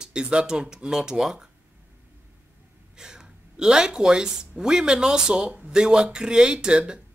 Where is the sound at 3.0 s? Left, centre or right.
Centre.